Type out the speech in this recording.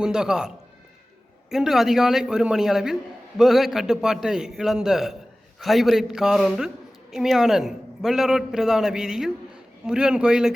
புகுந்த கார். இன்று அதிகாலை 1 மணி அளவில் வேக கட்டுப்பாட்டை இழந்த ஹைபிரிட் கார் ஒன்று இமையானன் வெள்ளரோட் பிரதான வீதியில் முருகன் கோயிலுக்கு.